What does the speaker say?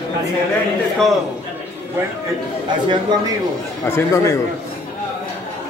Excelente todo. Bueno, haciendo amigos. Haciendo amigos.